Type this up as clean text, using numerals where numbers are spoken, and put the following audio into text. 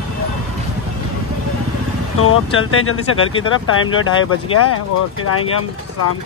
तो अब चलते हैं जल्दी से घर की तरफ, टाइम जो है 2:30 बज गया है और फिर आएंगे हम शाम को।